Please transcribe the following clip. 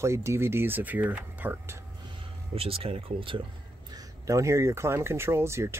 Play DVDs if you're parked, which is kind of cool too. Down here, your climate controls, your